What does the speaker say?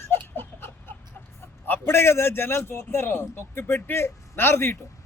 అప్పుడే కదా జనాలు చూస్తారు, తొక్కి పెట్టి నార తీయటం.